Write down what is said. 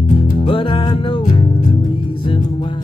But I know the reason why.